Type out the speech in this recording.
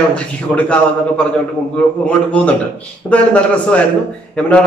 ഉണ്ടാക്കി കൊടുക്കാമെന്നൊക്കെ പറഞ്ഞുകൊണ്ട് മുമ്പ് അങ്ങോട്ട് പോകുന്നുണ്ട്. എന്തായാലും നല്ല രസമായിരുന്നു. യമുന.